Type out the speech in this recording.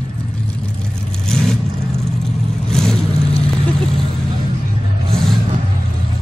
(no speech)